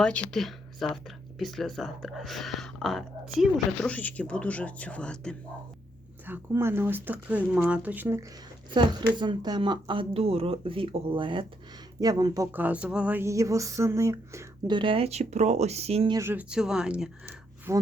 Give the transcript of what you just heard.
Бачити завтра, післязавтра. А ці вже трошечки буду живцювати. Так, у мене ось такий маточник. Це хризантема Адуро Віолет. Я вам показувала її восени. До речі, про осіннє живцювання.